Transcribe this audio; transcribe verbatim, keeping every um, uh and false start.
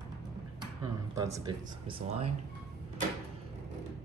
Hmm, that's a bit misaligned.